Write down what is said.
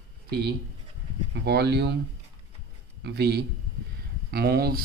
P, volume V, moles.